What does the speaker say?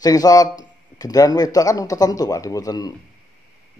Sing iso gendaan wedok kan tertentu, Pak, mboten.